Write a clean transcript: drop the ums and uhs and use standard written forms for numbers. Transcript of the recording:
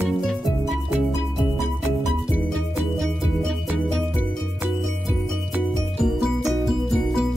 (no speech)